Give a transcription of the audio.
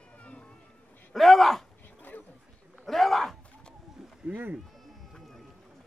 Reva. Reva.